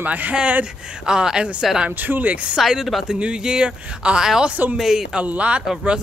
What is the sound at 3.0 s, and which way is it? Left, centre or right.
Speech, centre.